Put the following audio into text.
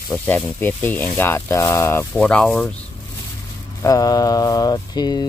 For $7.50 and got $4 to.